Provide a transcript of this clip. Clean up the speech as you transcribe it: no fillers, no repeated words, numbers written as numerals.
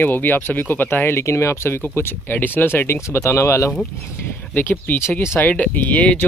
वो भी आप सभी को पता है, लेकिन मैं आप सभी को कुछ एडिशनल सेटिंग्स बताने वाला हूँ। देखिए पीछे की साइड ये जो